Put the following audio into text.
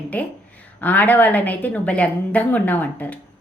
అంటే ఆడవాళ్ళనైతే నువ్వు భలే అందంగా ఉన్నావు అంటారు.